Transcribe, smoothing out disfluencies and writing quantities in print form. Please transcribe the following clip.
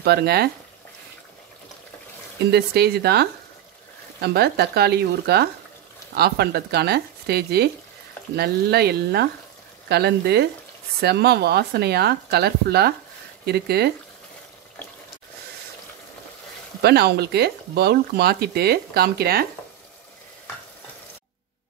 பாருங்கள், இந்த ஸ்டேஜ் தான் நம்ம தக்காளி ஊறுகாய் ஆஃப் பண்ணுறதுக்கான ஸ்டேஜு. நல்லா எல்லாம் கலந்து செம்ம வாசனையாக கலர்ஃபுல்லாக இருக்குது. இப்போ நான் உங்களுக்கு பவுலுக்கு மாற்றிட்டு காமிக்கிறேன்.